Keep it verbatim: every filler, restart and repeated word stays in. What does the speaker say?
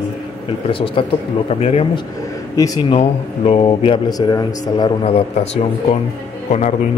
el presostato, lo cambiaríamos, y si no, lo viable sería instalar una adaptación con, con Arduino.